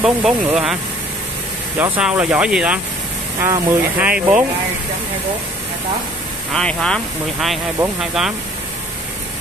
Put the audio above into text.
44 ngựa hả? Vỏ sau là vỏ gì ta? 12 4 28 28 12 24 28.